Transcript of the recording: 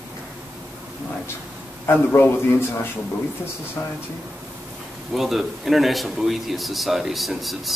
Right. And the role of the International Boethius Society? Well, the International Boethius Society, since its